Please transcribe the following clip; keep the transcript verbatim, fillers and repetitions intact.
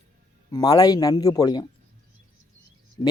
மழை நன்கு பொழியும்.